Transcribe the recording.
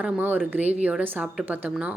காரமாக ஒரு கிரேவியோடு சாப்பிட்டு பார்த்தோம்னா.